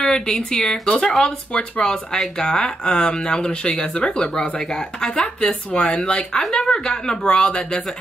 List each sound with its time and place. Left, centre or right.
0.0 s speech: centre